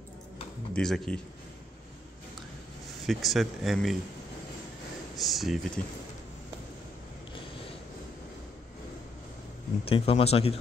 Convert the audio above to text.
Diz aqui Fixed Emissivity. Não tem informação aqui de